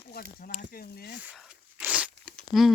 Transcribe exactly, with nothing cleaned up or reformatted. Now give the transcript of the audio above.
가서 전화할게요, 형님. 음.